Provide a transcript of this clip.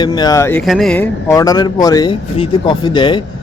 এখানে অর্ডারের পরে ফ্রিতে কফি দেয়।